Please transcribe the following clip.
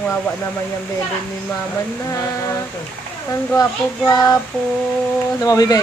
Wawa naman yung bebe ni mama na. Ang gwapo-gwapo. Ano mo, bebe?